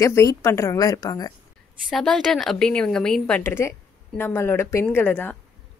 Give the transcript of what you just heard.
Wait பண்ணுறவங்களா இருப்பாங்க. Subaltern அப்படின்னு இவங்க மீன் பண்ணுறது நம்மளோட பெண்களை தான்.